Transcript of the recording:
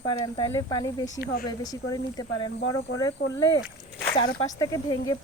পারেন, তাহলে পানি বেশি হবে, বেশি করে নিতে পারেন। বড় করে করলে চারপাশ থেকে ভেঙে।